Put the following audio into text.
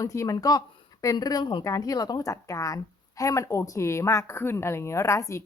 างทีมันก็เป็นเรื่องของการที่เราต้องจัดการให้มันโอเคมากขึ้นอะไรเงี้ยราศี